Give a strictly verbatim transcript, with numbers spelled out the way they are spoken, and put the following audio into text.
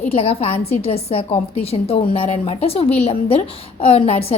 ఇట్లాగా fancy dress కాంపిటీషన్తో ఉన్నారనమాట. So వీళ్ళందరూ నర్సరీ.